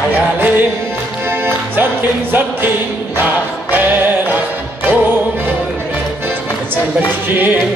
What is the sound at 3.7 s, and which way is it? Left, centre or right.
Music, right.